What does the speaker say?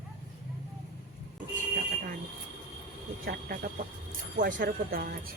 টাকাটা আনি, এই 4 টাকা পয়সার উপর দেওয়া আছে।